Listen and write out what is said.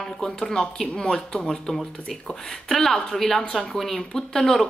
Il contorno occhi molto molto molto secco. Tra l'altro vi lancio anche un input, loro.